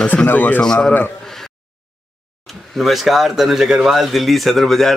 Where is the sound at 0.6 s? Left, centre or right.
Centre.